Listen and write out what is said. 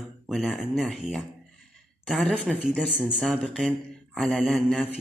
ولا الناهية. تعرفنا في درس سابق على لا النافية.